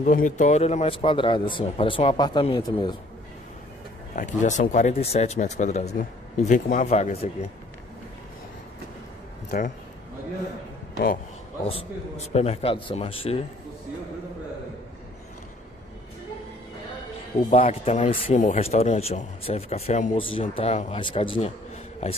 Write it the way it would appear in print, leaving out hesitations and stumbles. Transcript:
O dormitório ele é mais quadrado, assim, ó, parece um apartamento mesmo. Aqui já são 47 metros quadrados, né? E vem com uma vaga esse aqui. Tá? Ó, o supermercado Saint Marché. O bar que tá lá em cima, o restaurante, ó. Serve café, almoço, jantar, a escadinha. A